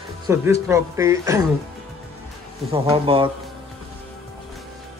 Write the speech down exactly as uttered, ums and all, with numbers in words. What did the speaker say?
So this property is a hall bath.